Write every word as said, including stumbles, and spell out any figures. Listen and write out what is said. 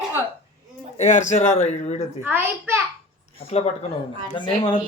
ఏ హర్ష, రారా, ఈ వీడియో తీ. అయిపోయా. అట్లా పట్టుకున్నావు, దాన్ని ఏమనొద్దు.